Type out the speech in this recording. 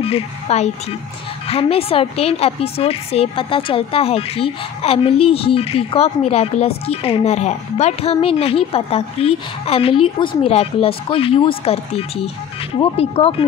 Book पाई थी। हमें certain episode से पता चलता है कि एमिली ही पीकॉक मिराकुलस की ओनर है, बट हमें नहीं पता कि एमिली उस मिराकुलस को यूज़ करती थी। वो पीकॉक।